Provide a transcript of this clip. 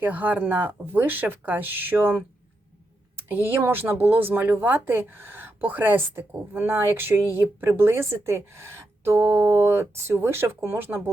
Гарна вишивка, що її можна було змалювати по хрестику. Вона, якщо її приблизити, то цю вишивку можна було.